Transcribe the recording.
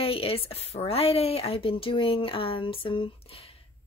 Today is Friday. I've been doing some